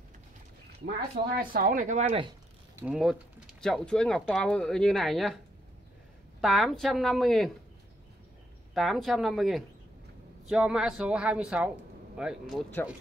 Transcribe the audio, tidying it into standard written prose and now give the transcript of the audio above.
Mã số 26 này các bác này. Một chậu chuỗi ngọc to bự như này nhá. 850.000. 850.000 cho mã số 26. Đấy, một chậu.